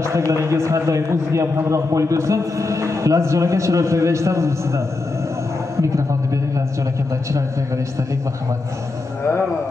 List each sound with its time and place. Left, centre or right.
0.3 s a man's voice: right